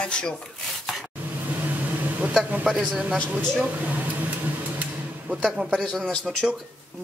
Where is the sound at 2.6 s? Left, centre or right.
Centre.